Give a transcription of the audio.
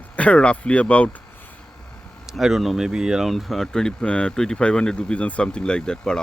Roughly about, I don't know, maybe around 2500 rupees and something like that per